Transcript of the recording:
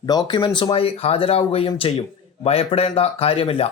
ഡോക്യുമെന്റ്സുമായി ഹാജരാവുകയും ചെയ്യും. ഭയപ്പെടേണ്ട കാര്യമില്ല.